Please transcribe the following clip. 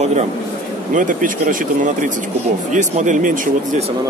Килограмм. Но эта печка рассчитана на 30 кубов. Есть модель меньше, вот здесь, она на